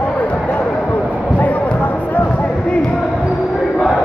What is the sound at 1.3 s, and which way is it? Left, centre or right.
Basketball bounce, left.